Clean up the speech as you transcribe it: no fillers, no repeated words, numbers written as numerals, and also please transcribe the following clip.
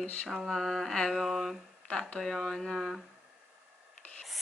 Šala, evo, tato je ona.